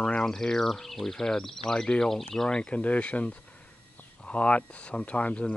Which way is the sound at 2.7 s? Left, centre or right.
Left.